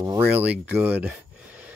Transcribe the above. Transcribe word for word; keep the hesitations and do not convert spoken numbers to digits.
Really good.